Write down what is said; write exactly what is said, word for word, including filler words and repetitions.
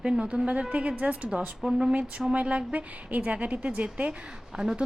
নতুন বাজার থেকে জাস্ট দশ পনেরো মিনিট সময় লাগবে এই জায়গাটিতে যেতে। নতুন।